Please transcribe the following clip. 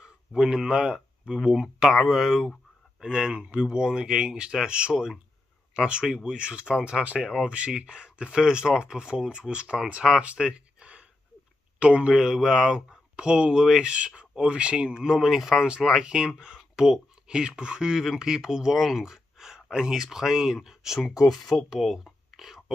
Winning that, we won Barrow, and then we won against Sutton last week, which was fantastic. Obviously, the first half performance was fantastic. Done really well. Paul Lewis, obviously not many fans like him, but he's proving people wrong and he's playing some good football.